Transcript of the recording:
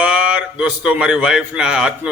દોસ્તો, મારી વાઈફના હાથનો.